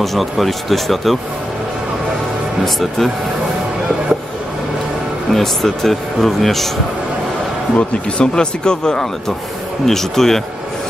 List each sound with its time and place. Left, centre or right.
0.0 s a man's voice: centre
2.6 s a man's voice: centre
5.3 s a man's voice: centre
7.7 s speech: left
9.8 s speech: centre